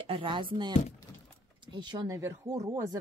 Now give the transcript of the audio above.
Разные еще наверху розовые.